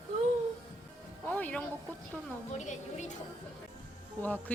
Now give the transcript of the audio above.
이런 거 꽃도 너무. 머리가 유리도. 와, 그.